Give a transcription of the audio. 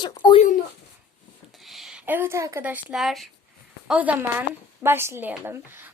Oyunu. Evet arkadaşlar. O zaman başlayalım.